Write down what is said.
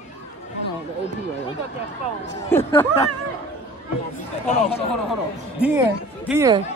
Hold on, the AP right here. Hold on, hold on, hold on, hold on. DN.